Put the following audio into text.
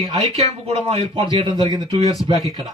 I camp కూడా మనం ఏర్పాటు చేయడం జరిగింది 2 years back ఇక్కడ.